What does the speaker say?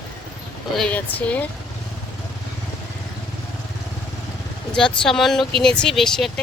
হয়ে গেছে। যত সামান্য কিনেছি, বেশি একটা।